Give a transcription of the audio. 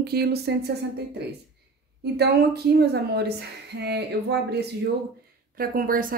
1,163 kg. Então, aqui, meus amores, eu vou abrir esse jogo pra conversar.